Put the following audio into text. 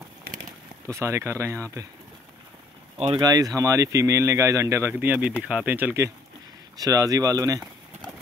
तो सारे कर रहे हैं यहाँ पे। और गाइस हमारी फ़ीमेल ने गाइस अंडे रख दिए, अभी दिखाते हैं चल के शराजी वालों ने।